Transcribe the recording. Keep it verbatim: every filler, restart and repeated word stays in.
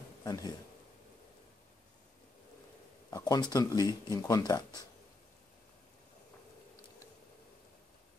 and here, are constantly in contact.